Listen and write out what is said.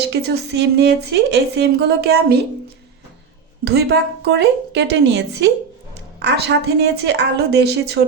কিছু সিম নিয়েছি। এই সিমগুলোকে আমি দুই ভাগ করে কেটে নিয়েছি। আর সাথে নিয়েছি আলু, দেশি ছোট।